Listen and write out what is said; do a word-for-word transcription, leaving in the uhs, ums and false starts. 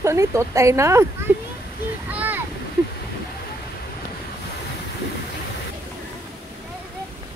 Nó ní tổ tay nó.